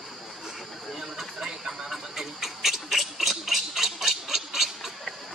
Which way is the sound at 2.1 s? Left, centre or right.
Centre.